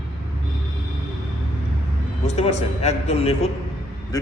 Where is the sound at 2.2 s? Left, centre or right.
Left.